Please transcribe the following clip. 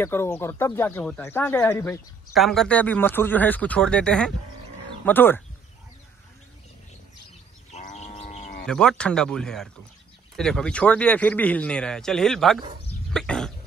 करो वो करो, तब जाके होता है। कहाँ गए हरी भाई? काम करते हैं अभी मथुर जो है इसको छोड़ देते हैं। मथुर बहुत ठंडा बुल है यार तू। ये देखो अभी छोड़ दिया फिर भी हिल नहीं रहा है। चल हिल भाग।